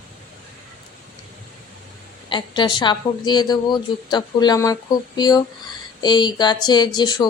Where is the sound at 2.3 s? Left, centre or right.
Centre.